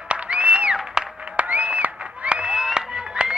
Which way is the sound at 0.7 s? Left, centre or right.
Centre.